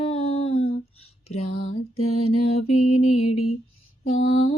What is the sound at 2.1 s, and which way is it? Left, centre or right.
Mantra, left.